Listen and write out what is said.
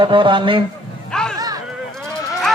దూరాన్ని.